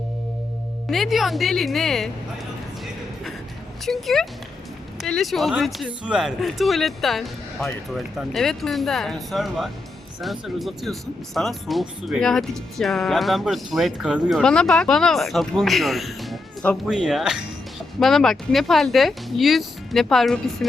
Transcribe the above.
Ne diyorsun deli ne? Çünkü beleş olduğu için. Su verdi. Tuvaletten. Hayır, tuvaletten değil. Evet, tuvaletten. Sensör var. Sensör uzatıyorsun, sana soğuk su veriyor. Ya hadi git ya. Ya ben burada tuvalet kağıdı gördüm. Bana bak, bana bak. Sabun gördüm ya. Sabun ya. Bana bak. Nepal'de 100 Nepal rupisine.